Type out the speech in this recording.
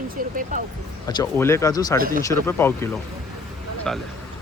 300 रुपये पाव किलो. अच्छा, ओले काजू 350 रुपये पाव किलो. चालेल.